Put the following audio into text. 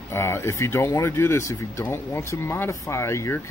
If you don't want to do this, if you don't want to modify your